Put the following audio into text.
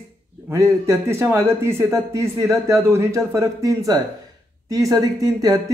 म्हणजे 33च्या मागं 30 येतात, 30 लिहिलं, त्या दोन्हीच्यात फरक 3चा आहे. 30 अधिक 3 33.